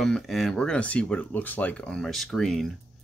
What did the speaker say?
And we're going to see what it looks like on my screen.